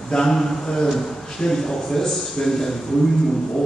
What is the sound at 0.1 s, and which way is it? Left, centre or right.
A man's voice, centre.